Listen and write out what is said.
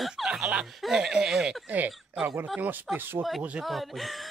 Tava lá. É. Agora tem umas pessoas que eu vou dizer uma coisa.